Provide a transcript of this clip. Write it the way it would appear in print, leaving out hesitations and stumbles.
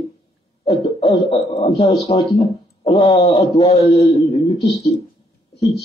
Amek ara s-qqaren akken, le testing.